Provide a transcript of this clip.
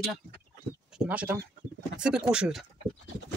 Видно, что наши там цыпы кушают.